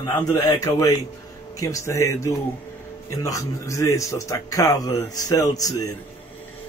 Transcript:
אן אנדערע עק away, קומסט אהער דא און נאך אומזיסט, האסט א קאווע, סעלצער.